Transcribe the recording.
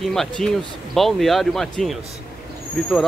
Em Matinhos, Balneário Matinhos, litoral.